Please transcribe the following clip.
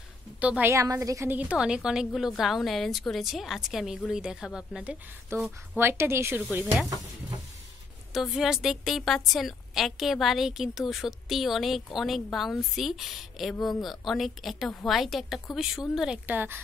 তো ভাইয়া আমাদের এখানে কিন্তু অনেক অনেকগুলো গাউন অ্যারেঞ্জ করেছে, আজকে আমি এগুলোই দেখাবো আপনাদের। তো হোয়াইটটা দিয়ে শুরু করি ভাইয়া। তো ভিউয়ার্স দেখতেই পাচ্ছেন একেবারে কিন্তু সত্যি অনেক অনেক বাউন্সি এবং অনেক একটা হোয়াইট একটা খুবই সুন্দর একটা।